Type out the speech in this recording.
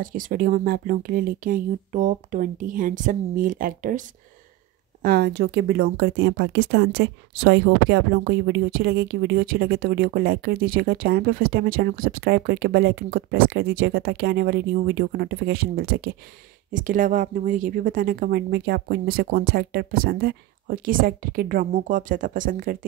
आज की इस वीडियो में मैं आप लोगों के लिए लेके आई हूँ top 20 handsome male actors जो कि बिलोंग करते हैं पाकिस्तान से। सो I hope कि आप लोगों को ये वीडियो अच्छी लगेगी। वीडियो अच्छी लगे तो वीडियो को लाइक कर दीजिएगा। चैनल पर फर्स्ट टाइम है चैनल को सब्सक्राइब करके बेल आइकन को प्रेस कर दीजिएगा ताकि आने वाली न्यू वीडियो का नोटिफिकेशन मिल सके। इसके अलावा आपने मुझे ये भी बताना कमेंट में कि आपको इनमें से कौन सा एक्टर पसंद है और किस एक्टर के ड्रामों को आप ज़्यादा पसंद करते हैं।